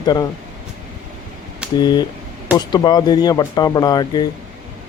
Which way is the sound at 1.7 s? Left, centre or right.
Centre.